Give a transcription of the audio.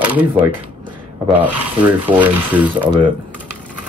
I'll leave like about 3 or 4 inches of it.